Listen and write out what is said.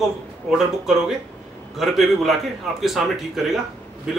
Order book करोगे, घर पे भी बुला के आपके सामने ठीक करेगा, बिल।